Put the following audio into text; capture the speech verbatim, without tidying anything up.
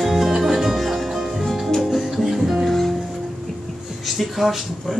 Știi că aș tu.